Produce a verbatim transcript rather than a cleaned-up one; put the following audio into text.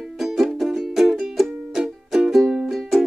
(no speech)